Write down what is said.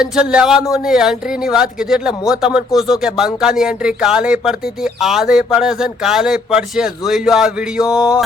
Tension લેવાનું નહીં. એન્ટ્રીની વાત કીધી એટલે હું તમને કહું છું કે બંકાની એન્ટ્રી કાલે પડતી હતી, આજે પડે છે ને કાલે પડશે. જોઈ લો આ વિડીયો.